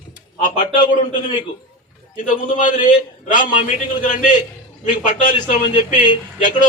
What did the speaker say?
ఆ పట్టా కూడా ఉంటుంది మీకు. ఇంతకు ముందు మాదిరి రా మా మీటింగులకు రండి మీకు పట్టాలు ఇస్తామని చెప్పి ఎక్కడో.